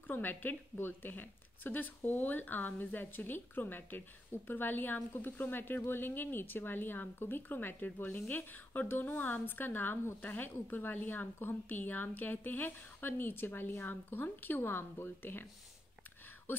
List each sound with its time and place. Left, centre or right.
0.0 s speech: left